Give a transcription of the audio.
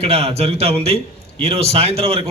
ఇక్కడ జరుగుతూ ఉంది. ఈరోజు సాయంత్రం వరకు.